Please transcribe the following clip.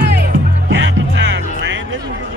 Appetizer, man.